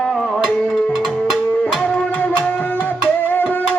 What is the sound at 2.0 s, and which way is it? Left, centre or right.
Music, left.